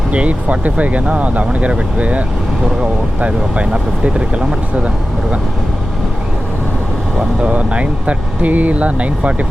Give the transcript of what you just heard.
8:45ಗೇನೋ ದಾವಣಗೆರೆ ಬಿಟ್ವಿ. ದುರ್ಗ ಹೋಗ್ತಾ ಇದ್ವಪ್ಪ. ಇನ್ನು 53 ಕಿಲೋಮೀಟರ್ಸ್ ಇದೆ ದುರ್ಗ. ಒಂದು 9:30 ಇಲ್ಲ 9:45.